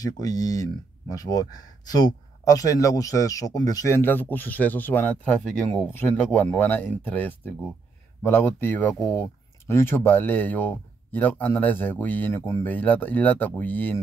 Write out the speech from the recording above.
Xi ku yini, ma swi vona. So a swi endla ku sweswo kumbe swi endla ku swi sweswo swi va na traffic ngopfu, swi endla ku vanhu va va na interest ku va lava ku tiva ku YouTube yaleyo yi lava ku analyze hi ku yini kumbe yi la ta ku yini.